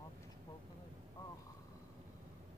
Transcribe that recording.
Abi küçük balık da. Ah.